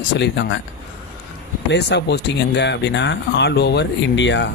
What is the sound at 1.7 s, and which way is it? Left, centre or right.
Speech, left.